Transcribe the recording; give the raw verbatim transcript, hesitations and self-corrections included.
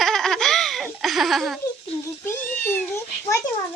Tinggi, tinggi, tinggi. What?